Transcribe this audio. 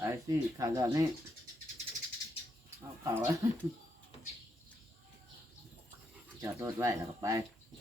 ไปสิขาดอนนี้ เอาเขา จอดรถไว้แล้วก็ไป